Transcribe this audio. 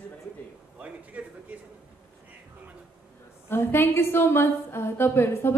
Thank you so much तपाईँहरू सबै।